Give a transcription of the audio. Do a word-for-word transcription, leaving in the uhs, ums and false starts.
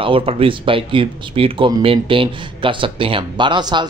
Our पर भी इस बाइक की स्पीड को मेंटेन कर सकते हैं। बारह साल।